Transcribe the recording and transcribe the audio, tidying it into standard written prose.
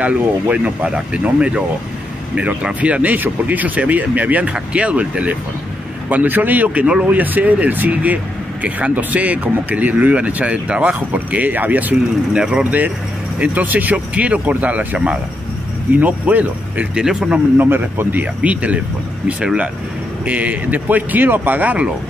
Algo bueno para que no me lo transfieran ellos, porque ellos me habían hackeado el teléfono. Cuando yo le digo que no lo voy a hacer, él sigue quejándose como que lo iban a echar del trabajo porque había sido un error de él. Entonces yo quiero cortar la llamada y no puedo. El teléfono no me respondía, mi teléfono, mi celular. Después quiero apagarlo.